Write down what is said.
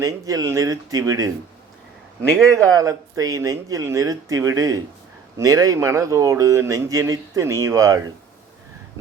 நெஞ்சில் நிறுத்திவிடு, நிகழ்காலத்தை நெஞ்சில் நிறுத்திவிடு, நிறை மனதோடு நெஞ்சினித்து நீ வாழ்.